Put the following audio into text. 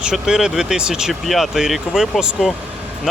4, 2005 рік випуску.